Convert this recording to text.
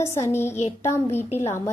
சனி 8ஆம் வீட்டில்.